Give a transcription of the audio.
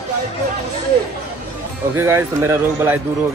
Okay guys, तो मेरा रोग बलाई दूर हो।